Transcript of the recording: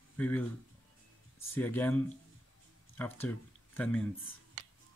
We will see again after 10 minutes.